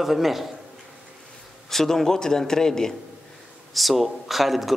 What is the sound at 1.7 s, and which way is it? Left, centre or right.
A man's voice, centre.